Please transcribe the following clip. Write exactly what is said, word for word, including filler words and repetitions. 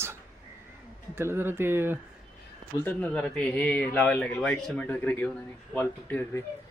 त्याला जरा ते बोलतात ना, जरा ते हे लावायला लागेल, व्हाईट सिमेंट वगैरे घेऊन आणि वॉलपुट्टी वगैरे.